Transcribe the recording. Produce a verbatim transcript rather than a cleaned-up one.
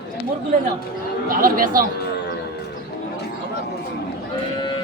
মোরগুলো নাও, আবার বেচাও।